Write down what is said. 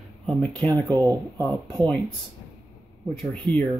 mechanical points, which are here.